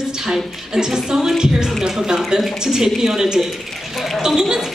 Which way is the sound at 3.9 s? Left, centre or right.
Centre.